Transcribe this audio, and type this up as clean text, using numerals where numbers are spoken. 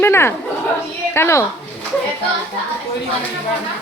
না কেন?